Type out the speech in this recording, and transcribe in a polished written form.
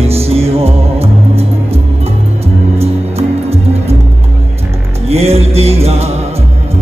Y el día.